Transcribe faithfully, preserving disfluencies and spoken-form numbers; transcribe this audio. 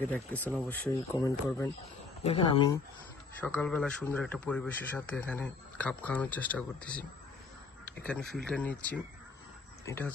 দেখতেছেন অবশ্যই কমেন্ট করবেন। দেখেন, আমি সকালবেলা সুন্দর একটা পরিবেশের সাথে এখানে খাপ খাওয়ানোর চেষ্টা করতেছি। এখানে ফিল্টার নিচ্ছি। এটা।